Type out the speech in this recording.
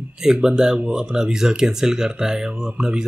एक बंदा है वो अपना वीज़ा कैंसिल करता है, वो अपना वीज़ा।